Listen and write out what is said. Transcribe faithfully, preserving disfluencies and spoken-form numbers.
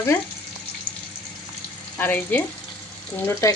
আর এই যে কুমড়োটা।